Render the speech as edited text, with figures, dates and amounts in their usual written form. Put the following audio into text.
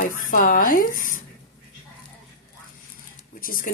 5, which is going